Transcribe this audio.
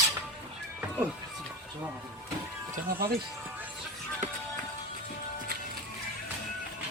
Tsaka pares.